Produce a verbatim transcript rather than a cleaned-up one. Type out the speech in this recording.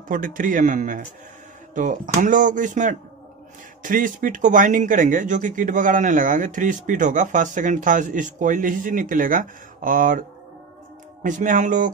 Forty three M M में है। तो हम लोग इसमें थ्री स्पीड को बाइंडिंग करेंगे, जो कि किट वगैरह नहीं लगाएंगे। थ्री स्पीड होगा, first second third इस कोयल ही से निकलेगा। और इसमें हम लोग।